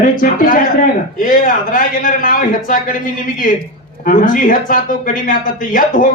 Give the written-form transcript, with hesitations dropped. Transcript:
ಬರೀ ಚಟ್ಟಿ ಜಾತ್ರೆಯಾಗ. ಏ, ಅದ್ರಾಗ ಏನಾರ ನಾವು ಹೆಚ್ಚ ಕಡಿಮೆ ನಿಮಗೆ ರುಚಿ ಹೆಚ್ಚಾತು ಕಡಿಮೆ ಆತತಿ ಎದ್ದು.